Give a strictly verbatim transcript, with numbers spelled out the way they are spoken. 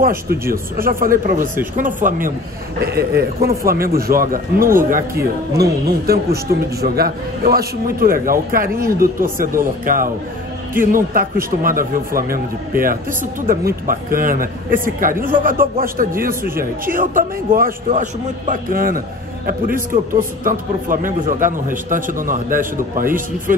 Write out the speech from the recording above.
Gosto disso. Eu já falei para vocês, quando o Flamengo, é, é, quando o Flamengo joga num lugar que não, não tem o costume de jogar, eu acho muito legal o carinho do torcedor local, que não está acostumado a ver o Flamengo de perto. Isso tudo é muito bacana, esse carinho, o jogador gosta disso, gente. E eu também gosto, eu acho muito bacana. É por isso que eu torço tanto para o Flamengo jogar no restante do Nordeste do país. Infelizmente,